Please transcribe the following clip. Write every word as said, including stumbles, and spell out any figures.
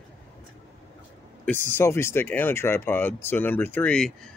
It's a selfie stick and a tripod. So number three.